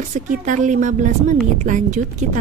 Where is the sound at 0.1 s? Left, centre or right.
Right.